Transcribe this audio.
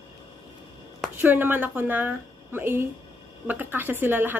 Sure naman ako na magkakasya sila lahat.